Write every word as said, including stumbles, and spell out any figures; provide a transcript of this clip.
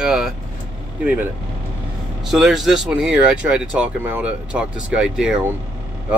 Uh, give me a minute. So there's this one here. I tried to talk him out, uh, talk this guy down.